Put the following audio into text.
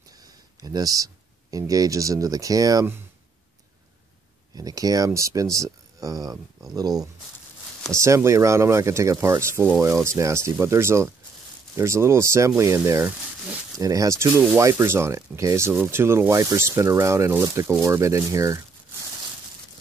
And this engages into the cam, and the cam spins a little assembly around. I'm not going to take it apart. It's full of oil. It's nasty. But there's a little assembly in there, and it has two little wipers on it. Okay, so two little wipers spin around in elliptical orbit in here.